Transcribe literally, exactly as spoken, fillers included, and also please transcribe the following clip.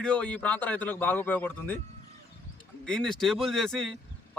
Video ఈ ప్రాంత రైతులకు బాగా ఉపయోగపడుతుంది. దీన్ని స్టేబుల్ చేసి.